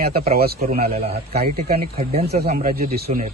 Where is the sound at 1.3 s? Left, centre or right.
Right.